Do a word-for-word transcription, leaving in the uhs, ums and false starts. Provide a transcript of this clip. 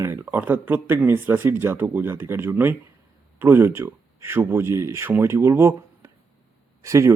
অর্থাৎ প্রত্যেক মেষ রাশির জাতক ও জাতিকার জন্যই প্রযোজ্য। শুভ যে সময়টি বলবো সেটি।